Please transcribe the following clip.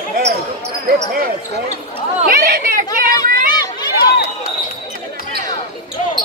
Pass. Good pass, son. Get in there, Cameron!